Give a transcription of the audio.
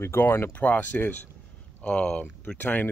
Regarding the process pertaining